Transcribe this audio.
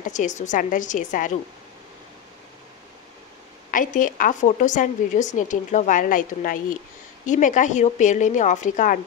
చేస్తూ సందడి చేశారు. అయితే ఆ photos and videos నెట్టింట్లో viral అవుతున్నాయి. ఈ మెగా హీరో పేరులేని ఆఫ్రికా.